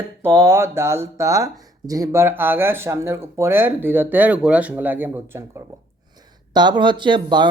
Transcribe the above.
ত দাল তা জিহ্বার আগা সামনের উপরের দুই দাঁতের গোড়ার সঙ্গে লাগিয়ে আমরা উচ্চারণ করব। তারপর হচ্ছে 12।